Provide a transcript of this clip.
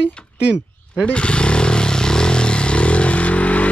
3, ready.